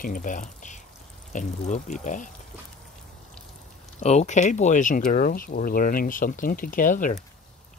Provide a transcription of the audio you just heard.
About. And we'll be back. Okay, boys and girls, we're learning something together.